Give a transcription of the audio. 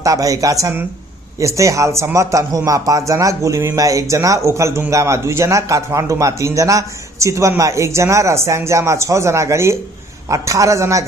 भएका छन्। यस्तै हालसम्म तनहुमा 5 जना, गुल्मीमा 1 जना, ओखलढुङ्गामा 2 जना, काठमाडौँमा 3 जना, चितवनमा 1 जना र स्याङ्जामा 6 जना गरी 18 जना।